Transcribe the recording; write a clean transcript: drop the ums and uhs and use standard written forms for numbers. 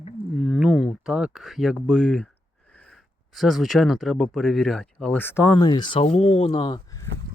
Ну, так, якби все, звичайно, треба перевіряти. Але стани салона,